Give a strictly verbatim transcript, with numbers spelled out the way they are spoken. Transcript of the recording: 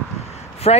Frank.